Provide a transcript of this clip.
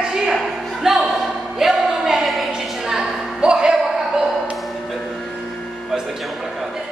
Tia. Não, eu não me arrependi de nada. Morreu, acabou. Mas daqui é um pra cada.